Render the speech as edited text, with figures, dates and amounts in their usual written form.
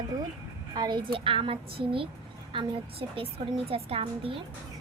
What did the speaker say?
দুধ আর এই যে আম আর চিনি আমি হচ্ছে পেস্ট করে নিয়েছি আজকে আম দিয়ে।